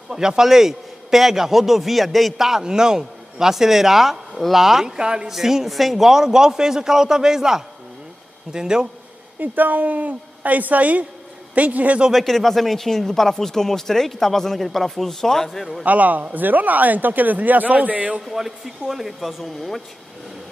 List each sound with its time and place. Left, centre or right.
0.1 s a man's voice: centre
9.4 s a man's voice: right
12.1 s speech: centre
15.8 s a man's voice: right
18.2 s speech: centre